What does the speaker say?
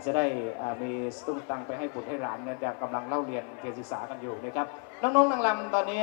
จะได้มีสตุ้งตังไปให้บุตรให้หลานนะจะกำลังเล่าเรียนเรียนศึกษากันอยู่นะครับน้องๆนางรำตอนนี้